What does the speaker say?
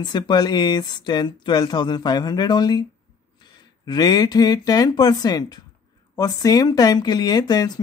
Principal is 12,500 only, rate है 10% और same time के लिए।